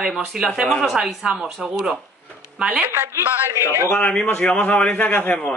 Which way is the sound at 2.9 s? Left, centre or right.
Right.